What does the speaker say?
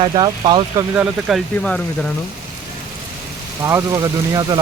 आता पाऊस कमी झाला तर कल्टी मारू मित्रांनो. पाऊस बघा दुनियाचा.